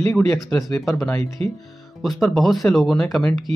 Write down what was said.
Siliguri expressway पर बनाई थी, उस पर बहुत से लोगों ने कमेंट किए।